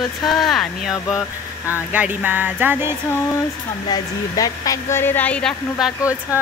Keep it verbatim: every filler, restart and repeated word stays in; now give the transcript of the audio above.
छ। हामी अब गाडीमा जाँदैछौँ। कमलाजी ब्याग प्याक गरेर आइराख्नु भएको छ।